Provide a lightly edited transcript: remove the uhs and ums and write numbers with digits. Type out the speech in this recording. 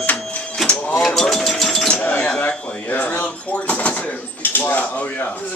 All over. Yeah, exactly. Yeah. It's real important too. Yeah. Oh, yeah.